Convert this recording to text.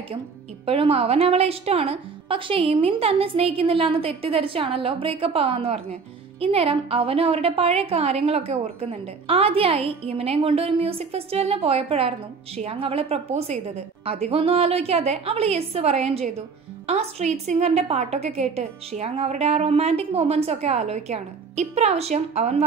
ഇപ്പോഴും അവൻ അവളെ ഇഷ്ടമാണ്, പക്ഷെ ഇമിൻ തന്നെ സ്നേഹിക്കുന്നില്ല എന്ന് തെറ്റിദ്ധരിച്ചാണല്ലോ ബ്രേക്കപ്പ് ആവാന്ന് പറഞ്ഞ്. ഇന്നേരം അവനും അവരുടെ പഴയ കാര്യങ്ങളൊക്കെ ഓർക്കുന്നുണ്ട്. ആദ്യമായി ഇമിനെയും കൊണ്ട് ഒരു മ്യൂസിക് ഫെസ്റ്റിവലിന് പോയപ്പോഴായിരുന്നു ഷിയാങ് അവളെ പ്രപ്പോസ് ചെയ്തത്. അധികമൊന്നും ആലോചിക്കാതെ അവൾ യെസ് പറയുകയും ചെയ്തു. ആ സ്ട്രീറ്റ് സിംഗറിന്റെ പാട്ടൊക്കെ കേട്ട് ഷിയാങ് അവരുടെ ആ റൊമാൻറ്റിക് മൊമെന്റ്സ് ഒക്കെ ആലോചിക്കുകയാണ്. ഇപ്രാവശ്യം അവൻ